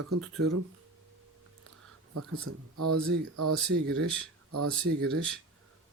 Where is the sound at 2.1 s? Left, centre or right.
Right.